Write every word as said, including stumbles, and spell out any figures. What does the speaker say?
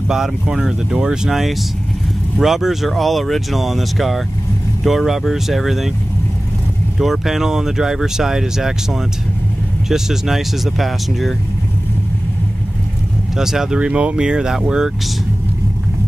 Bottom corner of the door is nice. Rubbers are all original on this car. Door rubbers, everything. Door panel on the driver's side is excellent. Just as nice as the passenger. Does have the remote mirror, that works.